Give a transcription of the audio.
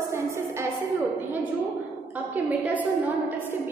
Substances ऐसे भी होते हैं जो आपके मेटल्स और नॉन मेटल्स के।